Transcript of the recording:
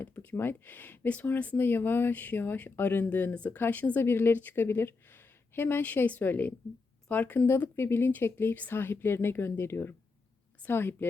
Bu kime ait? Ve sonrasında yavaş yavaş arındığınızı, karşınıza birileri çıkabilir. Hemen şey söyleyin. Farkındalık ve bilinç ekleyip sahiplerine gönderiyorum. Sahiplerine.